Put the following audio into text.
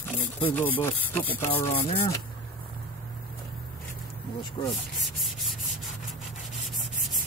Put a little bit of purple powder on there. We'll scrub.